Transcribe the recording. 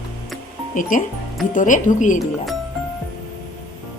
এটা ভিতরে ঢুকিয়ে দিলাম।